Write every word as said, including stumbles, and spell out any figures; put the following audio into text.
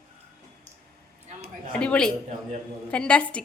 അടിപൊളി, ഫാന്റാസ്റ്റിക്.